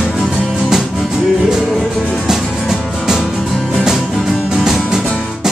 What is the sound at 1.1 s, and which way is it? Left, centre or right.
Music, centre.